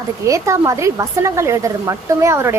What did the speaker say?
அதுக்கு ஏத்த மாதிரி வசனங்கள் எழுதுறது மட்டுமே அவருடைய.